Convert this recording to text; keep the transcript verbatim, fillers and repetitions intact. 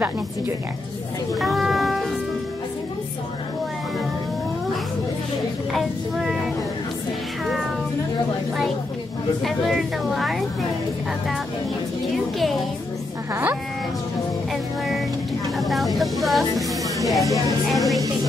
About Nancy Drew here? Um, well, I've learned how, like, I've learned a lot of things about the Nancy Drew games. Uh-huh. And I've learned about the books and everything.